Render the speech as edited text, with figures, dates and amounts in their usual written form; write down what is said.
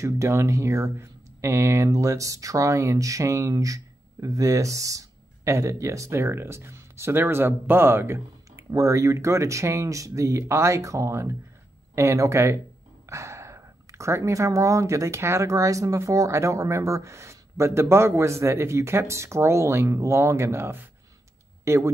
To done here, and let's try and change this edit. Yes, there it is. So there was a bug where you would go to change the icon, and okay, correct me if I'm wrong, did they categorize them before? I don't remember. But the bug was that if you kept scrolling long enough, it would